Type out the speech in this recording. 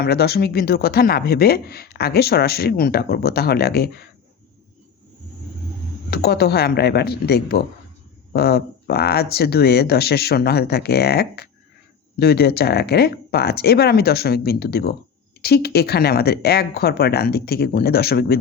আমরা দশমিক বিন্দুর কথা না ভেবে আগে সরাসরি গুণটা করব। তাহলে আগে কত হয় আমরা এবার দেখব। 5 2 10-এর 0 হাতে থাকে 1, 2 2 4 1 5। এবার আমি দশমিক বিন্দু দিব। ঠিক এখানে আমাদের এক ঘর পরে ডান দিক থেকে গুণে দশমিক বিন্দু।